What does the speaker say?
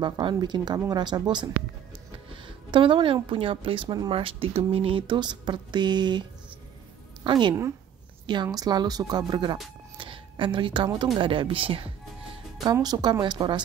Bakalan bikin kamu ngerasa bosen. Teman-teman yang punya placement Mars di Gemini itu seperti angin yang selalu suka bergerak. Energi kamu tuh nggak ada habisnya. Kamu suka mengeksplorasi.